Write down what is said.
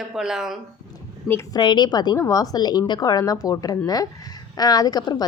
போகலாம். இன்றைக்கி ஃப்ரைடே பார்த்தீங்கன்னா வாசலில் இந்த கோலம் தான் போட்டிருந்தேன். அதுக்கப்புறம்.